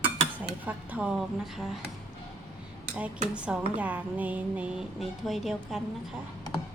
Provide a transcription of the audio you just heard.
ใส่ฟักทองนะคะ ได้กินสองอย่างในถ้วยเดียวกันนะคะ